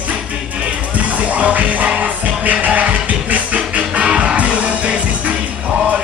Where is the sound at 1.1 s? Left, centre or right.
Right.